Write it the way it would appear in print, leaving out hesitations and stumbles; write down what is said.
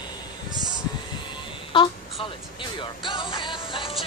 Oh. Khaled, here you are.